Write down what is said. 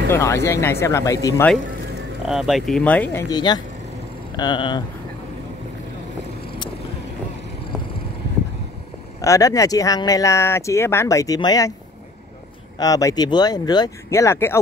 Tôi hỏi với anh này xem là 7 tỷ mấy. 7 tỷ mấy anh chị nhá. Đất nhà chị Hằng này là chị ấy bán 7 tỷ mấy anh? 7 tỷ rưỡi, nghĩa là cái ông.